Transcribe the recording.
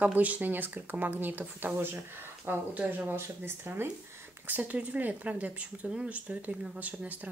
Обычно несколько магнитов у той же волшебной страны. Кстати, удивляет, правда, я почему-то думала, что это именно волшебная страна.